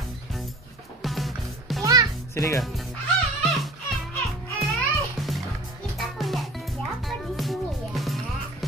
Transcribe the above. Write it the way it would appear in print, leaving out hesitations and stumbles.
Ya. Sini kah? Kita punya siapa di sini ya?